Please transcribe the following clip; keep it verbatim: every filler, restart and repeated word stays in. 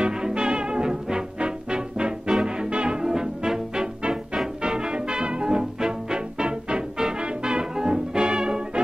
(no speech)